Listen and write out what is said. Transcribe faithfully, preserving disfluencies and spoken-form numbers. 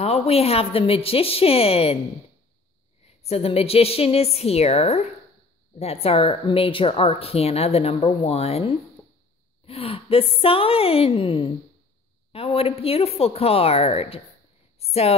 Oh, we have the Magician. So the Magician is here. That's our major arcana, the number one. The Sun. Oh, what a beautiful card. So